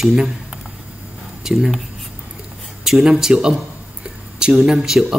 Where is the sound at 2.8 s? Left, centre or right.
Centre.